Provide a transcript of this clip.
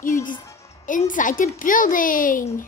You just inside the building.